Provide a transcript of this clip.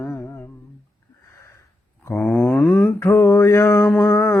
কণ্ঠ আমার।